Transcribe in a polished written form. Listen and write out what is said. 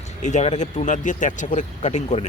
এই জায়গাটাকে প্রুনার দিয়ে তেরছা করে কাটিং করে নেবেন।